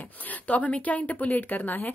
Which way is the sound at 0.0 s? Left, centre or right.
Left.